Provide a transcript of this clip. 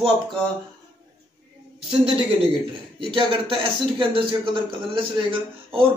वो आपका synthetic indicator है। ये क्या करता है, एसिड के अंदर इसका कलर कलरलेस रहेगा और।